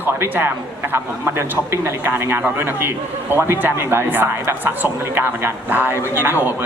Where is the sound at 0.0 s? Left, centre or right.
Right.